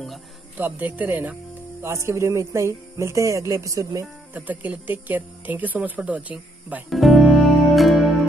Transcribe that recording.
तो आप देखते रहना। तो आज के वीडियो में इतना ही, मिलते हैं अगले एपिसोड में। तब तक के लिए take care, thank you so much for the watching, bye.